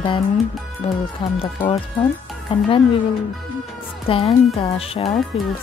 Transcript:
Then will come the fourth one, and when we will stand the shelf, we will